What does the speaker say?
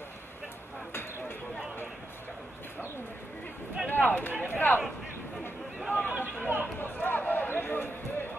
Bravo, Giulia, bravo!